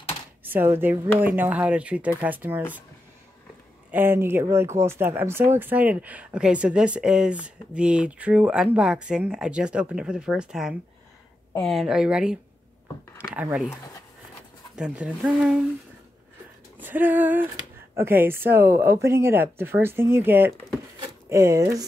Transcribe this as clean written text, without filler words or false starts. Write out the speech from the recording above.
So they really know how to treat their customers. And you get really cool stuff. I'm so excited. Okay, so this is the true unboxing. I just opened it for the first time. And are you ready? I'm ready. Dun, dun, dun, dun. Ta-da! Okay, so opening it up, the first thing you get is